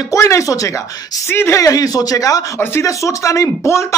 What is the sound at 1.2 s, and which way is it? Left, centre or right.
Speech, left.